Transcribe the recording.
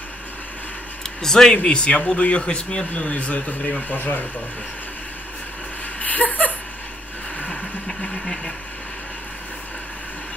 Заебись, я буду ехать медленно и за это время пожарю картошку.